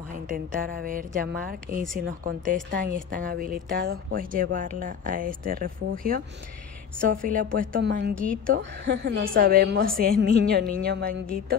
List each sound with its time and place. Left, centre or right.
0.3 s speech: right
7.2 s a woman's voice: right
8.1 s a woman's voice: centre
8.5 s a woman's voice: right